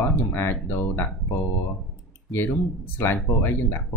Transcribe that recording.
ខ្ញុំអាចដូរដាក់ពណ៌និយាយរួមស្លាញ់ពណ៌អីយើងដាក់ពណ៌។